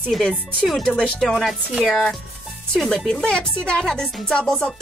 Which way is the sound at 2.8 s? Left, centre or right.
Centre.